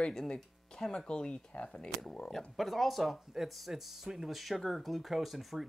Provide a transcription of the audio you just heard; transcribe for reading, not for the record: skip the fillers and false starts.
In the chemically caffeinated world. Yep, but it's also, it's sweetened with sugar, glucose, and fruit